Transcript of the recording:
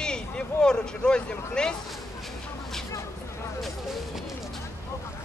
Ліворуч розімкнись.